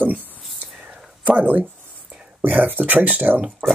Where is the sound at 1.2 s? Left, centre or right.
Right.